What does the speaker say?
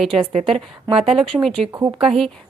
असते. तर माता लक्ष्मीची खूप काही.